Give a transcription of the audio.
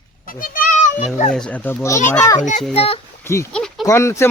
দেখো guys, এত বড় মাছ ধরেছে। কি কোন সে?